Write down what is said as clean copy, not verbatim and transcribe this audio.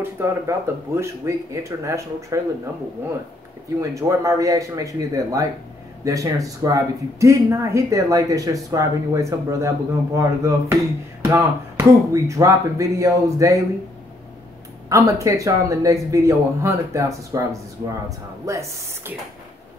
What you thought about the Bushwick International trailer number 1. If you enjoyed my reaction, make sure you hit that like, that share, and subscribe. If you did not hit that like, that share, subscribe anyways, help brother out become part of the Phenom Crew. We dropping videos daily. I'ma catch y'all in the next video. 100,000 subscribers is grind time. Let's get it.